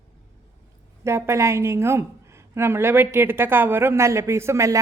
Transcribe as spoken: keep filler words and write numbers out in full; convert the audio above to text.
ഇതപ്പോൾ ലൈനിങ്ങും നമ്മൾ വെട്ടിയെടുത്ത കവറും നല്ല പീസും എല്ലാം.